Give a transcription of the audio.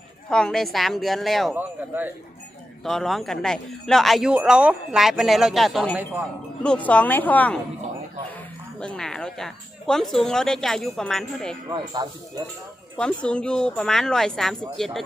ท้องได้3 เดือนแล้ว ร้องกันได้ ต่อรองกันได้ แล้วอายุเราหลายปานใดเราจ้าตัวนี้ ในท้อง ลูกสองในท้อง สองในท้อง เบื้องหน้าเราจ้าความสูงเราได้จ้าอยู่ประมาณเท่าไหร่ 137 ความสูงอยู่ประมาณ137